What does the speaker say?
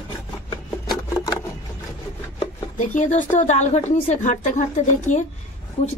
देखिए दोस्तों, दाल घोटनी से घाटते घाटते देखिए कुछ।